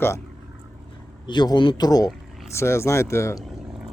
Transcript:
Його нутро. Це, знаєте,